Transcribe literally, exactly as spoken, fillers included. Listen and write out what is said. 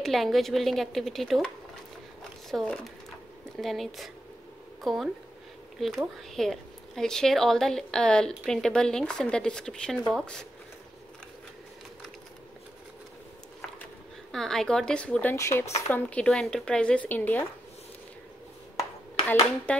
Language building activity two. So then it's cone, it will go here. I'll share all the uh, printable links in the description box. Uh, I got these wooden shapes from Kiddo Enterprises India. I'll link the